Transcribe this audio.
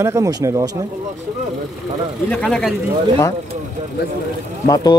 Qanaqa mashina edi oshna? Ili qanaqa dedingiz? Ha? Motor.